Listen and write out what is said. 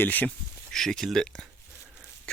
Gelişim şu şekilde.